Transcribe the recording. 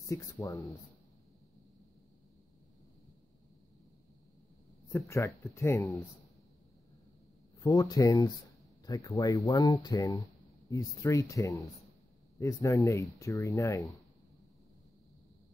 6 ones. Subtract the tens. 4 tens take away 1 ten is 3 tens. There's no need to rename.